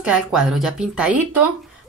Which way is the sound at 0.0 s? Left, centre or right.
Centre.